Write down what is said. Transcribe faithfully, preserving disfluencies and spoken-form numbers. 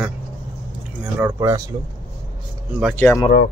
Main road ପଳେଇ ଆସିଲୁ। ବାକି ଆମର।